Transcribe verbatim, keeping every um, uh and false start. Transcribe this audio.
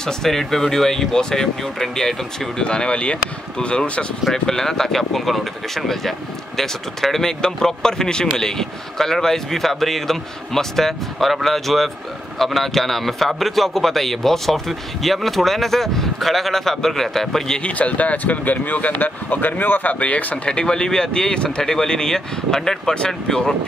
सस्ते रेट पे वीडियो आएगी, बहुत सारे new trendy items की वीडियोस आने वाली है, तो ज़रूर से सब्सक्राइब कर लेना ताकि आपको उनका नोटिफिकेशन मिल जाए। देख सकते हो थ्रेड में एकदम प्रॉपर फिनिशिंग मिलेगी, कलर वाइज भी फैब्रिक एकदम मस्त है। और अपना जो है अपना क्या नाम है फैब्रिक तो आपको पता ही है बहुत सॉफ्ट, ये अपना थोड़ा है ना ऐसे खड़ा खड़ा फैब्रिक रहता है, पर यही चलता है आजकल गर्मियों के अंदर। और गर्मियों का फैब्रिक एक सिंथेटिक वाली भी आती है, ये सिंथेटिक वाली नहीं है, hundred percent pure.